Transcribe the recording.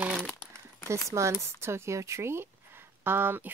In this month's TokyoTreat. If